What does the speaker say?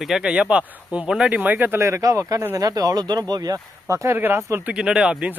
கேட்க, ஏப்பா உன் பொண்டாட்டி மயக்கத்துல இருக்கா, உக்காந்து இந்த நேரத்துக்கு அவ்வளோ தூரம் போவியா, பக்கம் இருக்கிற ஹாஸ்பிட்டல் தூக்கி நடு அப்படின்னு.